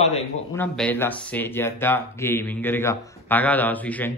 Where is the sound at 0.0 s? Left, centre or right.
Centre.